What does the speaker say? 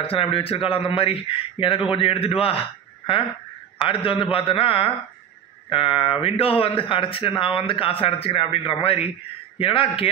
அர்ச்சனா இப்படி வச்சிருக்காளோ அந்த மாதிரி எனக்கு கொஞ்சம் எடுத்துகிட்டு வா. அடுத்து வந்து பார்த்தோன்னா விண்டோவை வந்து அடைச்சிட்டு நான் வந்து காசு அடைச்சிக்கிறேன் அப்படின்ற மாதிரி. என்னடா.